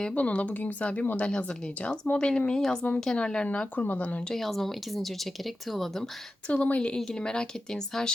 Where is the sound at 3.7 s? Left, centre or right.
Left.